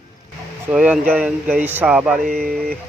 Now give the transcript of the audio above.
So ayan guys, bali.